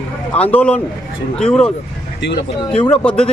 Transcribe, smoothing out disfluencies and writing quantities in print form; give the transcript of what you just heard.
आंदोलन तीव्र तीव्र पद्धतीने.